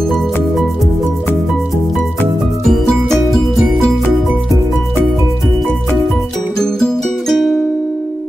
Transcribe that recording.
(no speech)